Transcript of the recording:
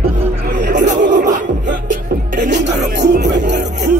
En un carro coupe.